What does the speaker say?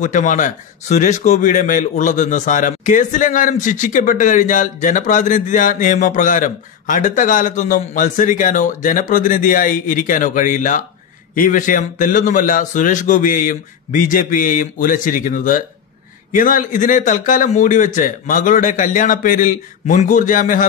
കുറ്റമാണ് സുരേഷ് ഗോപിയുടെ മേൽ ഉള്ളതെന്ന് സാരം. കേസിലെങ്ങാനും ശിക്ഷിക്കപ്പെട്ടു കഴിഞ്ഞാൽ ജനപ്രാതിനിധ്യ നിയമപ്രകാരം അടുത്ത കാലത്തൊന്നും മത്സരിക്കാനോ ജനപ്രതിനിധിയായി ഇരിക്കാനോ കഴിയില്ല. ഈ വിഷയം തെല്ലൊന്നുമല്ല സുരേഷ് ഗോപിയെയും ബിജെപിയെയും ഉലച്ചിരിക്കുന്നത്. എന്നാൽ ഇതിനെ തൽക്കാലം മൂടിവെച്ച് മകളുടെ കല്യാണപ്പേരിൽ മുൻകൂർ ജാമ്യ.